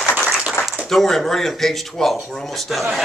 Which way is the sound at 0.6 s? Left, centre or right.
Left.